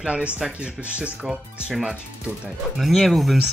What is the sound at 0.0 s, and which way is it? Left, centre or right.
Speech, right.